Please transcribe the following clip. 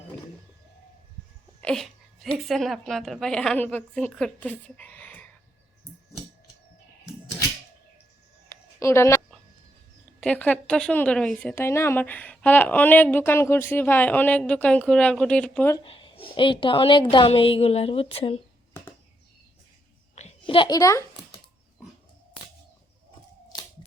এই দেখছেন আপনাদের ভাই আনবক্সিং করতেছে। ওটা না কত সুন্দর হয়েছে, তাই না? আমার অনেক দোকান ঘুরছি ভাই, অনেক দোকান ঘোরাঘুরির পর এইটা অনেক দাম এইগুলার, বুঝছেন? এটা এটা।